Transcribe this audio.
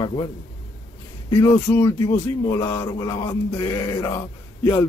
Acuerdo. Y los últimos se inmolaron en la bandera y al